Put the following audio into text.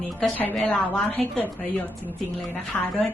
นี้ก็ใช้เวลาว่างให้เกิดประโยชน์จริง ๆ เลยนะคะ ด้วย